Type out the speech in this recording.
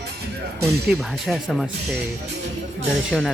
कोणती भाषा समजते दर्शवणार.